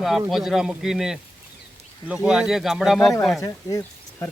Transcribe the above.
આ પોજરા મૂકીને લોકો આજે ગામડામાં પણ છે એ.